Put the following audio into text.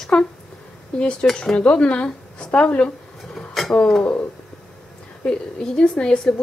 Есть очень удобно. Ставлю. Единственное, если